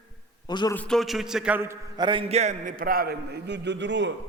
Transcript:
ожорсточуються, кажуть, рентген неправильний, йдуть до другого.